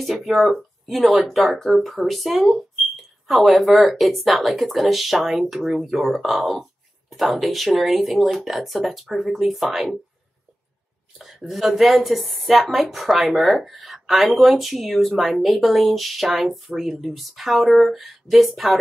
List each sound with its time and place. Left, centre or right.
0.0 s speech: centre
11.1 s speech: centre